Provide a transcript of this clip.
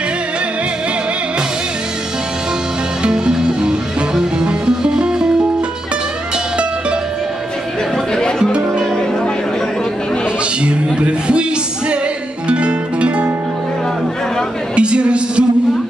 Siempre fuiste y serás tú.